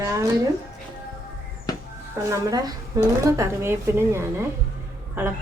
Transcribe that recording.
എല്ലാവരും ഇപ്പം നമ്മുടെ 3 കറിവേപ്പിനും ഞാൻ.